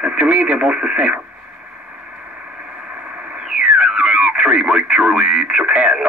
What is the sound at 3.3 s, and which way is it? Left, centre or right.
Speech, right.